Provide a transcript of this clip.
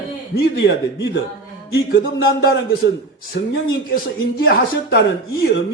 믿어야 돼. 믿어. 이 거듭난다는 것은 성령님께서 임재하셨다는 이 의미.